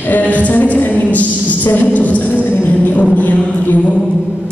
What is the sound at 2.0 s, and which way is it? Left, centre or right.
Music, left.